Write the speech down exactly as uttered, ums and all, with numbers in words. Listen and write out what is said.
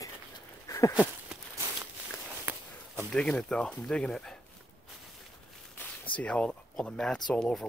I'm digging it though. I'm digging it. You can see how all, all the mats all over.